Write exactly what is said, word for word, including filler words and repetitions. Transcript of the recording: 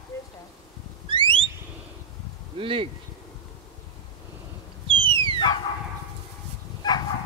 Links.